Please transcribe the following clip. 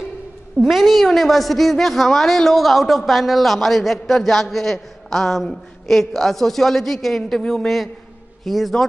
Many universities में हमारे लोग out of panel, हमारे रेक्टर जाके एक सोशियोलॉजी के इंटरव्यू में, he is not.